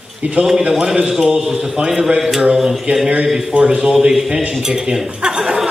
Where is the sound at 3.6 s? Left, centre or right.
Right.